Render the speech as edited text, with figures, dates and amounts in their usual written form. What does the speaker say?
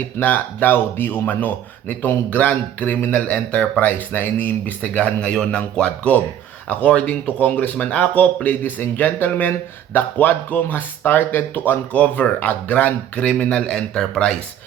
Gitna daw di umano nitong Grand Criminal Enterprise na iniimbestigahan ngayon ng Quadcom. According to Congressman Acop, ladies and gentlemen, the Quadcom has started to uncover a grand criminal enterprise.